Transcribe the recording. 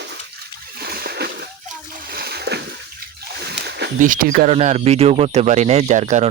বৃষ্টির কারণে আর ভিডিও করতে পারি নাই, যার কারণে।